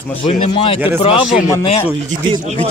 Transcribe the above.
Ви не маєте Я не з машини права мене пішов, відійти.